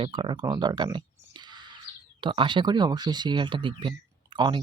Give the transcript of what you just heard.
করার কোনো দরকার নেই। তো আশা করি অবশ্যই সিরিয়ালটা দেখবেন। অনেক।